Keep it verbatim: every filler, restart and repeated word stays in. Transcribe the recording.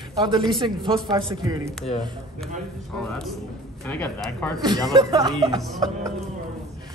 On deletion, plus five security. Yeah. Oh, that's. Can I get that card for yellow, please?